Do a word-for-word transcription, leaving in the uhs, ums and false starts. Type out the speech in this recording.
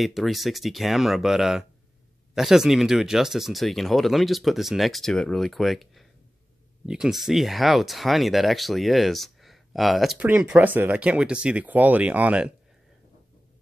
three sixty camera, but uh, that doesn't even do it justice until you can hold it. Let me just put this next to it really quick. You can see how tiny that actually is. Uh, that's pretty impressive. I can't wait to see the quality on it.